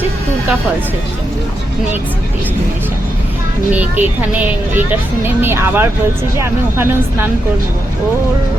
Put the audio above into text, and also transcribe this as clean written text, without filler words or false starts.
তুর্কা ফলসের জন্য next destination. মেয়েকে এখানে এটা শুনে মেয়ে আবার বলছে যে আমি ওখানেও স্নান করব। ওর।